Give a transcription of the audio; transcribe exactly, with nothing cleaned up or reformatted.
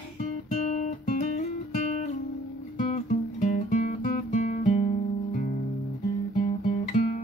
(no speech)